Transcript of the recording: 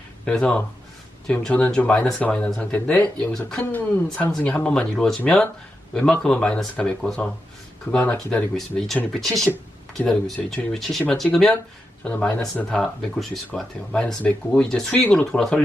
그래서 지금 저는 좀 마이너스가 많이 난 상태인데 여기서 큰 상승이 한 번만 이루어지면 웬만큼은 마이너스 다 메꿔서 그거 하나 기다리고 있습니다. 2670 기다리고 있어요. 2670만 찍으면 저는 마이너스는 다 메꿀 수 있을 것 같아요. 마이너스 메꾸고 이제 수익으로 돌아설.